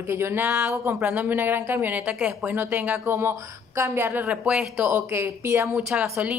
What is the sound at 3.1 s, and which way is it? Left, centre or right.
A woman's voice, right.